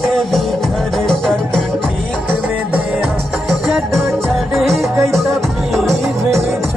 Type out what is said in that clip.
के भी घर तक ठीक वेंदे। जदां चढ़ गई।